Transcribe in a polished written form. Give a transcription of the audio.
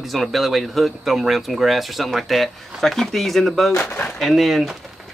These on a belly weighted hook and throw them around some grass or something like that. So I keep these in the boat, and then